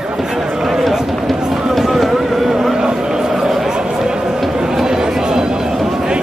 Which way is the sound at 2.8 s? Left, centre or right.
Centre.